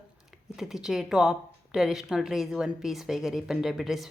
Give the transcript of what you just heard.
इथे तिचे top, traditional dress, one piece वगैरे, पंजाबी ड्रेस.